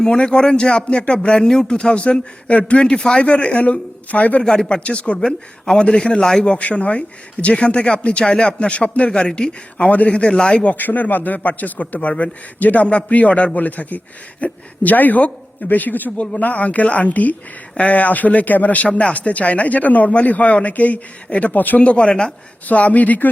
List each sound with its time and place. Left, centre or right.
0.0 s speech: centre
2.8 s speech: centre
5.1 s a man's voice: centre
10.8 s a man's voice: left
21.5 s a man's voice: left
21.8 s a man's voice: left